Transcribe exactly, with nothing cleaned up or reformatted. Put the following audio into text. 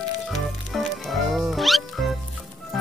Oh.